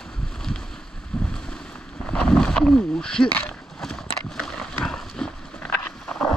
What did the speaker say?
Oh, shit.